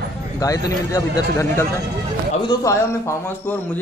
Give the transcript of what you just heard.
गाय तो नहीं मिलती, अब इधर से घर निकलते हैं। अभी दोस्तों आया मैं फार्म हाउस पर और मुझे।